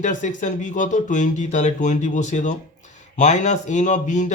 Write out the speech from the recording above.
Intersection B কত? 20। তাহলে 20 বসিয়ে দাও। Minus n of B.